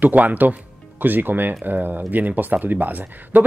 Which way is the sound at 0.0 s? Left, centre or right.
Right.